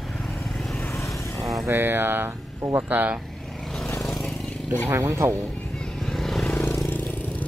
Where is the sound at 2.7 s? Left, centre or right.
Right.